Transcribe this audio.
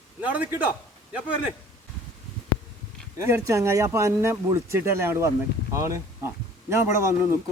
എന്നാ അവിടെ നിൽക്കട്ടോ, ഞാൻ ഇപ്പൊ വരുന്നേ. ഈ ഒരു ചങ്ങായി, അപ്പൊ എന്നെ വിളിച്ചിട്ടല്ലേ അങ്ങോട്ട് വന്ന്? ആണ്. ആ, ഞാൻ ഇവിടെ വന്ന് നിൽക്കും.